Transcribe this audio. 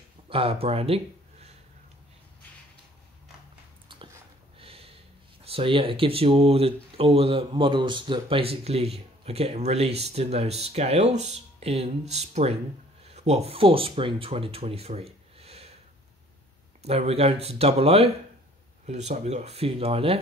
branding. So yeah, it gives you all the models that basically are getting released in those scales in spring, well, for spring 2023. Then we're going to 00. It looks like we've got a few 9F.